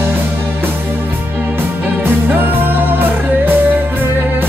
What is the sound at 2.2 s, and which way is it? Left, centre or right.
Music, right.